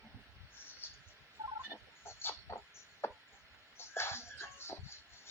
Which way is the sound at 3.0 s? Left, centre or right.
Left.